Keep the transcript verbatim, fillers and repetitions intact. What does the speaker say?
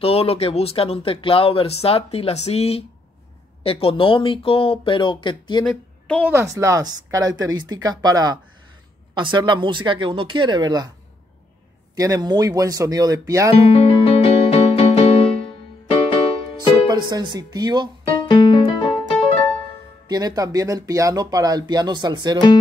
Todo lo que buscan un teclado versátil así, económico, pero que tiene todas las características para hacer la música que uno quiere, ¿verdad? Tiene muy buen sonido de piano, súper sensitivo. Tiene también el piano para el piano salsero.